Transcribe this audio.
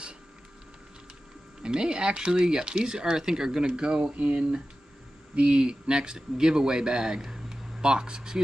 I may actually, yeah, these are, I think, are going to go in the next giveaway bag box. Excuse